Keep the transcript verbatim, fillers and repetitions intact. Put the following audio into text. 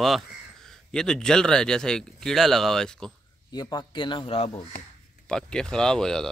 वाह, ये तो जल रहा है जैसे कीड़ा लगा हुआ है इसको। ये पक के ना खराब हो गया। पक के ख़राब हो जाता।